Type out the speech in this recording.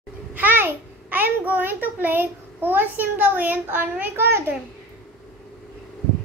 Hi, I am going to play Who Was in the Wind on recorder.